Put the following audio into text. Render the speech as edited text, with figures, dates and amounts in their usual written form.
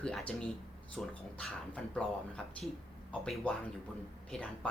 คืออาจจะมีส่วนของฐานฟันปลอมนะครับที่เอาไปวางอยู่บนเพดานป